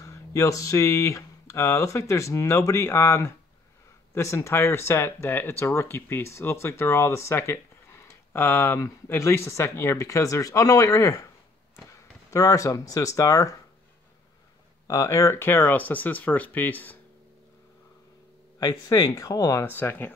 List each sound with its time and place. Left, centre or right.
0.0 s speech: left
15.0 s speech: left
18.6 s speech: left
19.6 s speech: left